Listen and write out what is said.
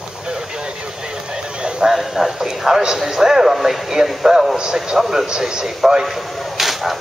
And then Dean Harrison is there on the Ian Bell 600cc bike. And